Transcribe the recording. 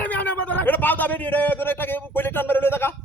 এটা বাউদা বেটি, এটা কইলে টান মেরে লই থাকা।